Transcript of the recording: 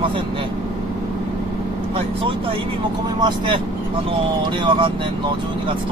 ませんね。はい、そういった意味も込めまして、令和元年の12月